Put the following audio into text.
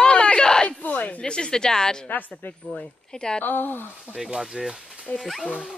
Oh my god! Big boy. This is the dad. That's the big boy. Hey, Dad. Oh. Big lads here. Hey, big boy.